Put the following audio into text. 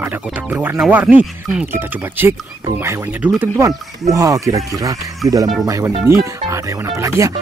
Ada kotak berwarna-warni. Kita coba cek rumah hewannya dulu teman-teman. Wah, kira-kira di dalam rumah hewan ini ada hewan apa lagi ya?